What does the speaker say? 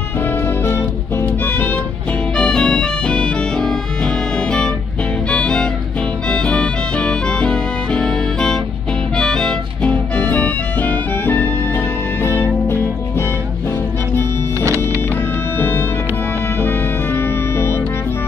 (no speech)